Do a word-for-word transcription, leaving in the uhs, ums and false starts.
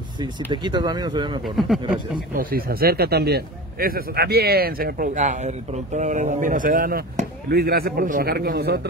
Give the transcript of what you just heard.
Si, si te quitas, Bambino, se ve mejor, ¿no? Gracias. O si se acerca también. Eso es, ah, bien, señor productor. Ah, el productor ahora es Bambino Sedano. Luis, gracias por trabajar con nosotros.